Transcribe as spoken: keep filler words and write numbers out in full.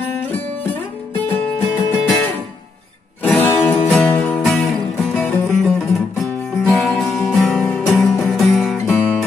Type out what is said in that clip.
(no speech)